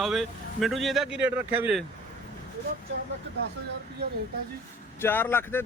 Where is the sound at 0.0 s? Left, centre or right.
Centre.